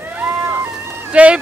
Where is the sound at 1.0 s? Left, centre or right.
Right.